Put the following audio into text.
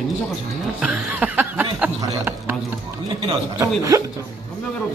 매니저가 잘해야지. 한 명이라도 잘해야 돼. 맞아. 한 명이라도 잘해야 돼. 걱정이다 진짜로. 한 명이라도.